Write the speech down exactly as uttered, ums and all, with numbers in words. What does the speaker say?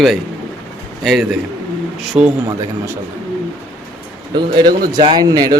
ভাই এই যে দেখেন সোহুমা দেখেন মাশাআল্লাহ। এটা কিন্তু- এটা কোনো জায়েন্ট না, এটা।